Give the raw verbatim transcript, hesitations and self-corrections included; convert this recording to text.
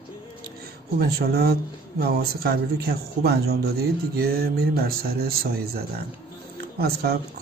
خب انشالله مباحث قبلی رو که خوب انجام دادید، دیگه می‌ریم بر سر سایه زدن. ما از قبل.